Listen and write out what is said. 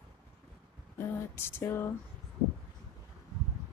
But still.